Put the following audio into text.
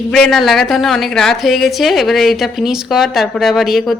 Brain আর লাগাতে হয় না, অনেক রাত হয়ে গেছে। এবারে এটা ফিনিশ কর, তারপরে আবার ইয়ে করতে।